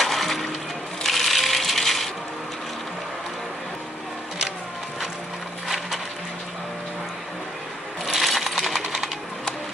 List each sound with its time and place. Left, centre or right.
0.0 s music: centre
1.0 s coin: centre
5.6 s a sound: centre
8.0 s coin: centre